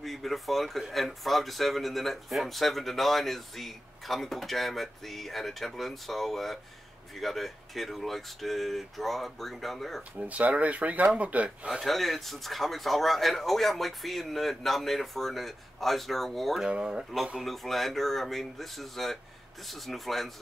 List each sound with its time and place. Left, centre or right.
0.0 s speech: centre
10.1 s speech: right
11.8 s speech: centre
16.6 s speech: centre
17.4 s speech: centre